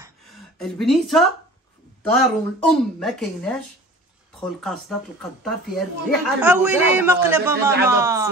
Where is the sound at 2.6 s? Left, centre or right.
Centre.